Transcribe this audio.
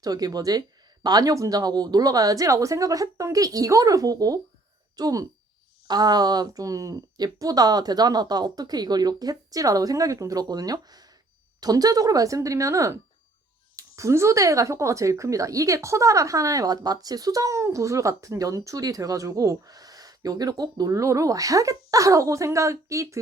저기 뭐지? 마녀 분장하고 놀러 가야지라고 생각을 했던 게 이거를 보고 좀, 아, 좀 예쁘다, 대단하다, 어떻게 이걸 이렇게 했지라고 생각이 좀 들었거든요. 전체적으로 말씀드리면은 분수대가 효과가 제일 큽니다. 이게 커다란 하나의 마치 수정구슬 같은 연출이 돼가지고 여기를 꼭 놀러를 와야겠다라고 생각이